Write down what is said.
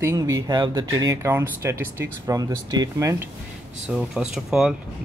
Thing we have the trading account statistics from the statement. So first of all,